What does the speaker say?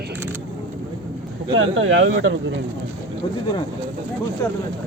కుక్క ఎంత 50 మీటర్ల దూరం. కొద్ది దూరం చూస్తే అర్థమవుతుంది.